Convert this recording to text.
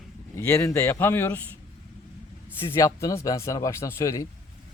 Yerinde yapamıyoruz. Siz yaptınız, ben sana baştan söyleyeyim.